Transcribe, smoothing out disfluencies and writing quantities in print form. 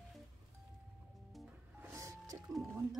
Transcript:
조금 먹었나?